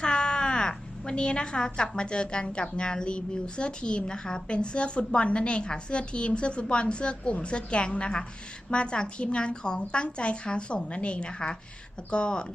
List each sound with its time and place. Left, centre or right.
0.0 s crow: left
2.0 s speech: left